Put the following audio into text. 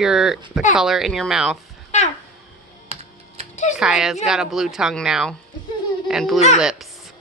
The color in your mouth. Kaiya's got a blue tongue now and blue lips.